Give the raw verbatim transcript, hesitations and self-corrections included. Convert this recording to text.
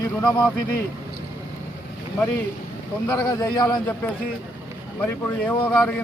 ఈ రుణమాఫీని మరి తొందరగా చేయాలని చెప్పేసి మరి ఇప్పుడు ఏవో గారి.